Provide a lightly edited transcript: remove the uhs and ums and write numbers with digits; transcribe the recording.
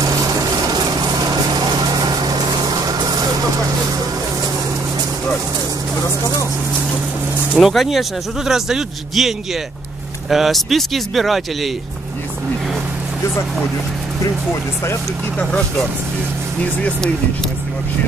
Так, ты рассказал? Ну, конечно, что тут раздают деньги, списки избирателей. Есть видео, где заходишь, при входе стоят какие-то гражданские, неизвестные личности вообще.